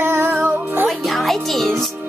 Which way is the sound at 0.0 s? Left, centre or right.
Right.